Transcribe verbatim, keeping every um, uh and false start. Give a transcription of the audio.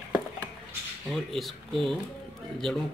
और इसको जड़ों।